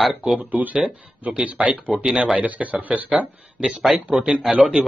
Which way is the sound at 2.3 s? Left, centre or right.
Right.